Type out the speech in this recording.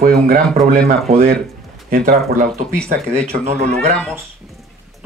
Fue un gran problema poder entrar por la autopista, que de hecho no lo logramos.